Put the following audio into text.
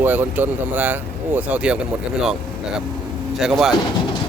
วยคนจนธรรมดาโอ้เท่าเทียมกันหมดครับพี่น้องนะครับ ใช้คำว่า